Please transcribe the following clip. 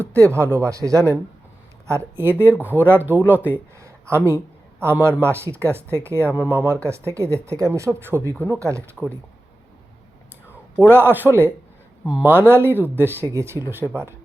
ঘুরতে ভালোবাসে জানেন। আর এদের ঘোরার দৌলতে আমি আমার মাসির কাছ থেকে, আমার মামার কাছ থেকে, এদের থেকে আমি সব ছবিগুলো কালেক্ট করি। ওরা আসলে মানালির উদ্দেশ্যে গেছিলো সেবার।